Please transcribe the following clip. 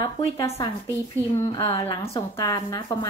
ปุ้ยจะสั่งตีพิมพ์หลังสงกรานต์นะประมาณ